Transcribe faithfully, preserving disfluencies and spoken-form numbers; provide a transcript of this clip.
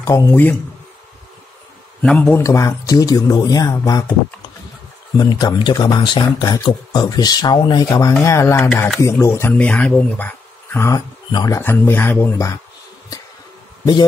Còn nguyên năm vôn các bạn, chưa chuyển đổi nhá. Và cục mình cầm cho các bạn xem cái cục ở phía sau này các bạn nhá, là đã chuyển đổi thành mười hai vôn các bạn. Đó, nó đã thành mười hai vôn các bạn. Bây giờ.